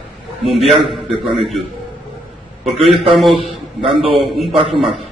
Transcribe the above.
Mundial de Planet Youth, porque hoy estamos dando un paso más.